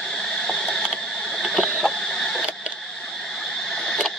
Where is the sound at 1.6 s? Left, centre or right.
Left.